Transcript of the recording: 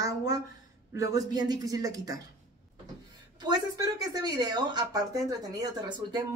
Agua, luego es bien difícil de quitar. Pues espero que este video, aparte de entretenido, te resulte